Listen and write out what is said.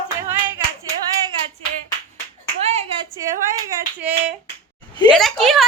হয়ে গেছে, হয়ে গেছে, হয়ে গেছে, হয়ে গেছে। এটা কি?